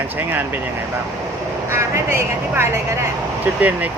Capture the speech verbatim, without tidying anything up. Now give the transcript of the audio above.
การใช้งานเป็นยังไงบ้าง อ่าให้ตัวเองอธิบายเลยก็ได้ จุดเด่นใน